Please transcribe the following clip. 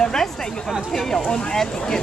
The rest that you got to pay your own air ticket.